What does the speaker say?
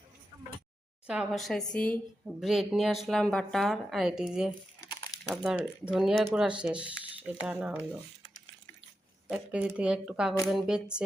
চা বসাইছি, ব্রেড নিয়ে আসলাম, বাটার, আর এটি যে আপনার ধনিয়ার গুঁড়া শেষ, এটা না হলো 1 কেজি থেকে একটু কাগজ বেচছে।